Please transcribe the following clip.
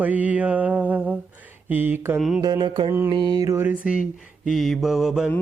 ಅಯ್ಯ, ಈ ಕಂದನ ಕಣ್ಣೀರೊರೆಸಿ ಈ ಭವಬಂಧ.